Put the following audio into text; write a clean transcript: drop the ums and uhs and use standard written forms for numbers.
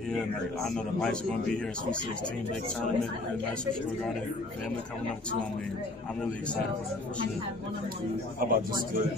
Here, and like, I know the lights are going to be here. Sweet 16, big tournament in Madison Square Garden. Family coming up too. I mean, I'm really excited for that for sure. How about just the